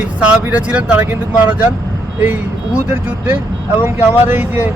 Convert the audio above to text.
সাহাবীরা ছিলেন তারা কিন্তু মারা যান এই উহুদের যুদ্ধে। এবং কি আমার এই যে